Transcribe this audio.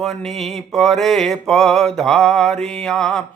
અવની પરે પધાર્યા.